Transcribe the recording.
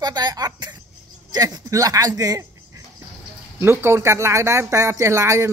ប៉ុន្តែអត់ចេះឡាវទេនោះកូនកាត់ឡាវដែរតែអត់ចេះឡាវទេ។